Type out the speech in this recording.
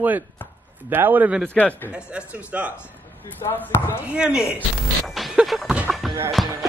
That would have been disgusting. That's 2 stops. 2 stops, 6 stops? Damn it!